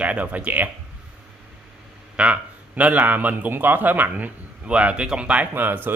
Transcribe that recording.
Cả đều phải trẻ. Nên là mình cũng có thế mạnh và cái công tác mà sửa.